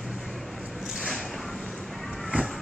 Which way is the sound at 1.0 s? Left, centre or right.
Centre.